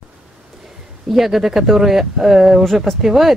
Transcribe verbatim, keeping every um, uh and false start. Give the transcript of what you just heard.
Ягода, которая э, уже поспевает,